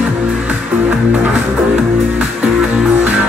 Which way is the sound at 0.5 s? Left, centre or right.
Centre.